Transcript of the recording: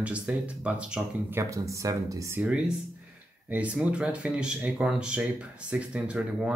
Estate Buttschoking Captain 70 series. A smooth red finish, acorn shape, 1631.